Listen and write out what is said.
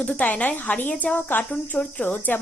শুধু তাই নয়, হারিয়ে যাওয়া কার্টুন চরিত্র যেমন।